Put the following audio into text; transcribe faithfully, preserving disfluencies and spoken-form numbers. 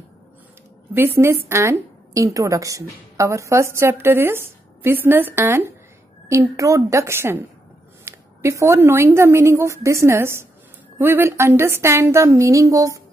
Business and Introduction. Our first chapter is Business and Introduction. Before knowing the meaning of business, we will understand the meaning of